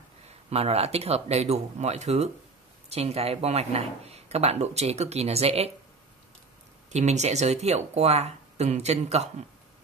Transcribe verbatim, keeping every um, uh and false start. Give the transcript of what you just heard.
mà nó đã tích hợp đầy đủ mọi thứ trên cái bo mạch này. Các bạn độ chế cực kỳ là dễ. Thì mình sẽ giới thiệu qua từng chân cổng.